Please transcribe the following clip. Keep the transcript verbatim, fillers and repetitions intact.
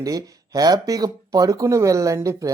హ్యాపీగా పడుకుని వెళ్ళండి ఫ్రెండ్స్.